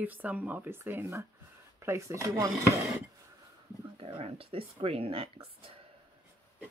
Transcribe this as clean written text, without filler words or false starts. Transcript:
Leave some obviously in the places you want it. I'll go around to this green next.